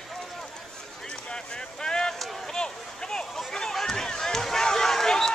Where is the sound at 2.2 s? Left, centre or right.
Centre.